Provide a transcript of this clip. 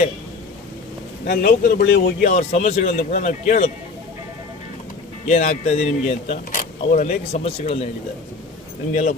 ನಾನು ನೌಕರ ಬಳಿ ಹೋಗಿ ಅವರ ಸಮಸ್ಯೆಗಳನ್ನು ಕೂಡ ನಾವು ಕೇಳೋದು, ಏನಾಗ್ತಾಯಿದೆ ನಿಮಗೆ ಅಂತ. ಅವರು ಅನೇಕ ಸಮಸ್ಯೆಗಳನ್ನು ಹೇಳಿದ್ದಾರೆ ನಿಮಗೆಲ್ಲ.